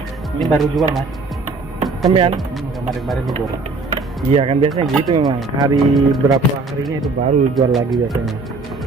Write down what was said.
Ini baru jual, Mas. Sampean? Kemarin-kemarin libur. Iya kan biasanya gitu memang. Hari berapa harinya itu baru jual lagi biasanya.